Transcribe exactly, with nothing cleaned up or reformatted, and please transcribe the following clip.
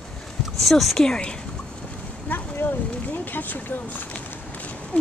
It's so scary. Not really. We didn't catch a ghost.